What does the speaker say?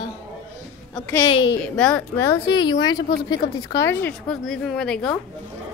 Okay, Belcy, you weren't supposed to pick up these cards. You're supposed to leave them where they go.